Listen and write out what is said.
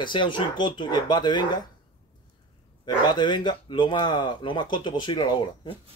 Que sea un swing corto y el bate venga lo más corto posible a la bola, ¿eh?